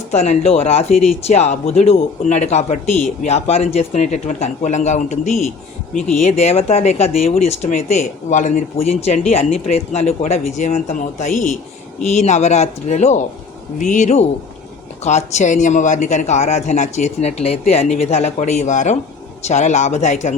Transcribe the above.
స్థానంలో రాశిరీత్యా బుధుడు ఉన్నాడు కాబట్టి వ్యాపారం చేసుకునేటటువంటి అనుకూలంగా ఉంటుంది. మీకు ఏ దేవత లేక దేవుడు ఇష్టమైతే వాళ్ళని మీరు పూజించండి. అన్ని ప్రయత్నాలు కూడా విజయవంతం అవుతాయి. ఈ నవరాత్రులలో వీరు కాత్యాయని అమ్మవారిని కనుక ఆరాధన చేసినట్లయితే అన్ని విధాలా కూడా ఈ వారం చాలా లాభదాయకంగా.